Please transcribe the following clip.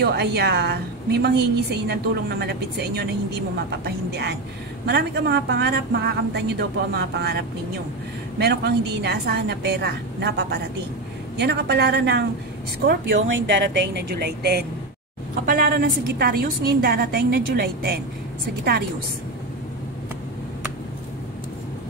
Ay may manghingi sa inyo ng tulong na malapit sa inyo na hindi mo mapapahindian. Marami kang mga pangarap, makakamtan nyo daw po ang mga pangarap ninyo. Meron kang hindi inaasahan na pera na paparating. Yan ang kapalaran ng Scorpio ngayong darating na July 10. Kapalaran ng Sagittarius ngayong darating na July 10. Sagittarius.